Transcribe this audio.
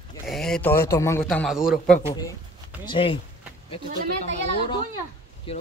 Todos estos mangos están maduros, Pepo. Sí. Sí. Este está maduro.